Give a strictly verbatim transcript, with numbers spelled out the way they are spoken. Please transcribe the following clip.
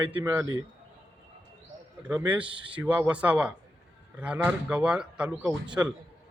माहिती मिळाली, रमेश शिवा वसावा, राहणार गव्हा, तालुका उच्छल.